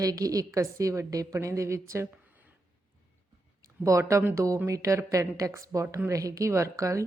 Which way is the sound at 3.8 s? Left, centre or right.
Right.